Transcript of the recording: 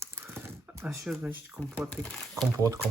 А що значить компотик? Компот.